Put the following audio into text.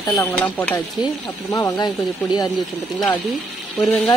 லவங்கெல்லாம் போட்டாச்சு. அப்புறமா வெங்காயம் கொஞ்சம் பொடியாக அரிஞ்சு வச்சோம் பார்த்தீங்களா, அது ஒரு வெங்காயம்.